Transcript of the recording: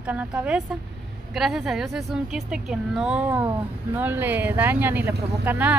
Acá en la cabeza. Gracias a Dios es un quiste que no le daña ni le provoca nada.